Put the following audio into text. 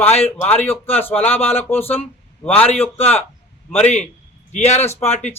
వారి యొక్క స్వలాభాల కోసం, వారి యొక్క మరి టిఆర్ఎస్ పార్టీ.